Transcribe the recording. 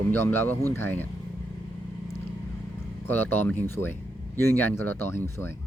ผมยอมรับว่าหุ้นไทยเนี่ยกลตมันเฮงซวย ยืนยันกลตเฮงซวย